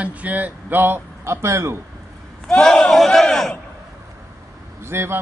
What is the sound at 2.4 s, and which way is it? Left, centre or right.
Battle cry, centre.